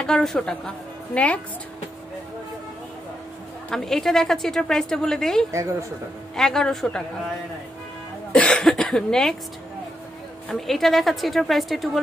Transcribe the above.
1100 টাকা। নেক্সট আমি এটা দেখাচ্ছি, এটার প্রাইসটা বলে দেই। 1100 টাকা। 1100 টাকা। নেক্সট আমি এটা দেখাচ্ছি, এটার প্রাইসটা একটু বলে।